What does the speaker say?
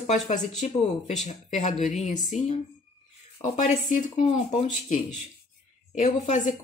Pode fazer tipo ferradurinha assim, ó, ou parecido com pão de queijo. Eu vou fazer